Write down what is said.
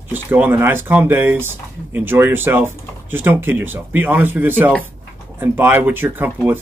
Just go on the nice, calm days, enjoy yourself. Just don't kid yourself. Be honest with yourself and buy what you're comfortable with.